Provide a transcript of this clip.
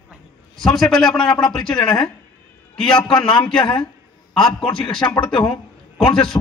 सबसे पहले अपना अपना परिचय देना है कि आपका नाम क्या है, आप कौन सी कक्षा में पढ़ते हो, कौन से।